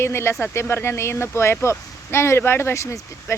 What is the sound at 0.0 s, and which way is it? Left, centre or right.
Speech, left.